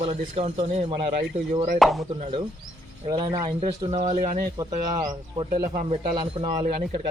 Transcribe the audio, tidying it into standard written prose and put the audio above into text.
డిస్కౌంట్తోని మన రైతు యువ రైతు అమ్ముతున్నాడు. ఎవరైనా ఇంట్రెస్ట్ ఉన్న వాళ్ళు కానీ, కొత్తగా పొట్టేళ్ళ ఫామ్ పెట్టాలనుకున్న వాళ్ళు కానీ ఇక్కడికి.